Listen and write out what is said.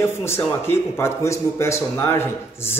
Minha função aqui, compadre, com esse meu personagem,